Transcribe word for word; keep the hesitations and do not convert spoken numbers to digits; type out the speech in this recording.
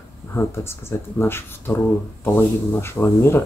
так сказать, нашу вторую половину нашего мира.